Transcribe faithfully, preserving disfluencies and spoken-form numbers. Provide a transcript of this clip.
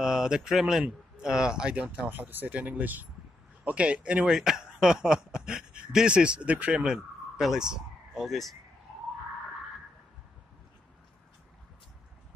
Uh, the Kremlin. Uh, I don't know how to say it in English. Okay, anyway, this is the Kremlin Palace. All this.